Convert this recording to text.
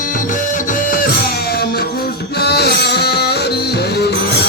Jai Jai Ram Krishna Hari.